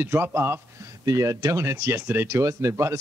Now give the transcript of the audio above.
To drop off the donuts yesterday to us, and they brought us.